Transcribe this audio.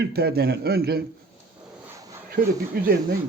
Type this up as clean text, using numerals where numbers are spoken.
Perdenin önce şöyle bir üzerinden.